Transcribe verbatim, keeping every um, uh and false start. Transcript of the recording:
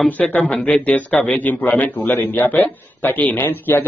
कम से कम hundred days का veg employment rural India पे, ताकि इनहेंस किया जाए।